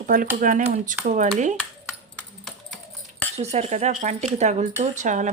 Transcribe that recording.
పలుకుగానే ఉంచుకోవాలి. చూసారు కదా, పంటికి తగులుతూ చాలా.